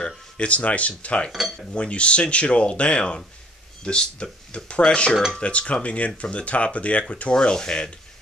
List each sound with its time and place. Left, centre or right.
0.0 s speech: left
1.3 s cutlery: centre
1.7 s speech: left